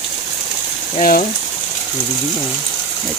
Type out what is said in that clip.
Yan o. Tubig din yan. May